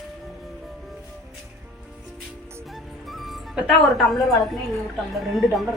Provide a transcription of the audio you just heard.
இப்போ தான் ஒரு டம்ளர் வளர்க்குனேன், இனி ஒரு டம்ளர், 2 டம்ளர்.